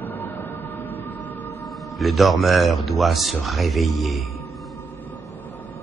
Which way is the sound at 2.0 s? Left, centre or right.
Centre.